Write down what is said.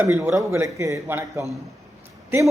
தமிழ் உறவுகளுக்கு வணக்கம்.